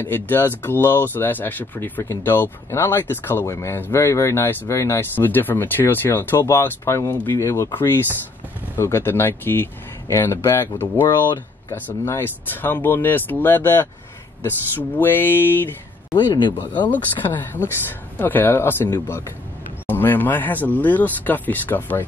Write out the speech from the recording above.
It does glow, so that's actually pretty freaking dope. And I like this colorway, man. It's very, very nice, very nice with different materials here on the toe box. Probably won't be able to crease. We've got the Nike Air in the back with the world. Got some nice tumbleness leather. The suede. Suede or nubuck? Oh, it looks kind of, looks, okay, I'll say nubuck. Oh man, mine has a little scuffy scuff right